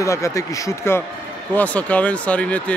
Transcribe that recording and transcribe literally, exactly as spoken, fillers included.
Da kate ki šutka, kova so kaven sarinete.